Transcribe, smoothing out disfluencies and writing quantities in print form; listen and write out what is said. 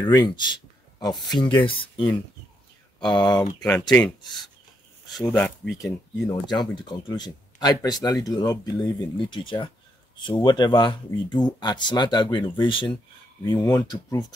Range of fingers in plantains so that we can, you know, jump into conclusion. I personally do not believe in literature, so whatever we do at SmartAgro Innovation, we want to prove